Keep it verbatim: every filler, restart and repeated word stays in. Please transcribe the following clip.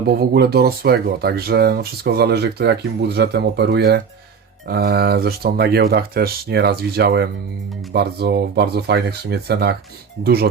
Albo w ogóle dorosłego, także no wszystko zależy, kto jakim budżetem operuje. E, Zresztą na giełdach też nieraz widziałem bardzo, w bardzo fajnych w sumie cenach dużo.